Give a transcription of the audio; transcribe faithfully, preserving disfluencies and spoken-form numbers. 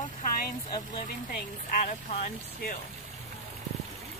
All kinds of living things at a pond too.